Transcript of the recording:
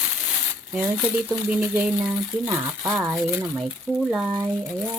Meron siya ditong binigay na tinapay na may kulay. Ayan.